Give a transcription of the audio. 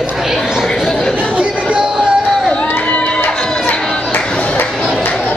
Keep it going!